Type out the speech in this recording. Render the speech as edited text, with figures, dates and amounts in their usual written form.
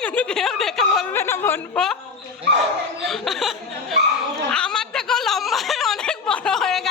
কেউ দেখে বলবে না বোনপো। আমার থেকেও লম্বা, অনেক বড় হয়ে।